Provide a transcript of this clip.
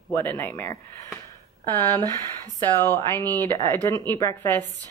What a nightmare. So I didn't eat breakfast.